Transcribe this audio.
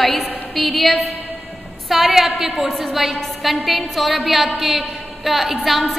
Wise PDF, सारे आपके courses wise contents और अभी आपके एग्जाम से।